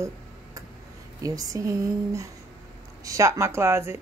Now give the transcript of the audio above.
You've seen Shop My Closet.